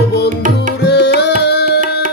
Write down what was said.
বন্ধুরে।